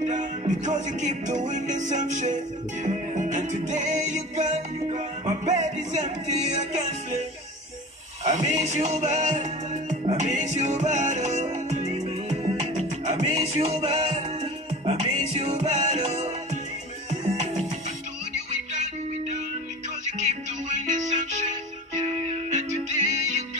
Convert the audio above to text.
Because you keep doing the same shit. And today you gone. My bed is empty, I can't sleep. I miss you bad. I miss you bad. Oh. I miss you bad. I miss you bad. Oh. I told you we done, because you keep doing the same shit. And today you